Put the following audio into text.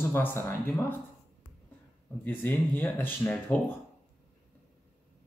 Wasser reingemacht und wir sehen hier, es schnellt hoch.